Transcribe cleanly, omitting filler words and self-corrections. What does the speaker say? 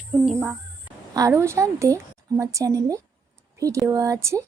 পূর্ণিমা। আরও জানতে আমার চ্যানেলে ভিডিও আছে।